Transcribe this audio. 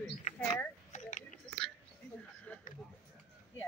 Hair.